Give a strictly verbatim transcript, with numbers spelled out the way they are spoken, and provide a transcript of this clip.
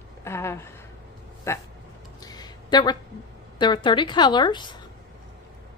Uh, that there were there were thirty colors.